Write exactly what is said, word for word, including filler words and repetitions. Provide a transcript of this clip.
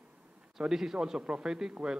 So this is also prophetic. Well,